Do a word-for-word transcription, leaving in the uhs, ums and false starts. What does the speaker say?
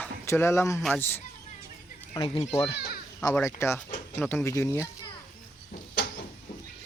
চলে এলাম আজ অনেকদিন পর আবার একটা নতুন ভিডিও নিয়ে।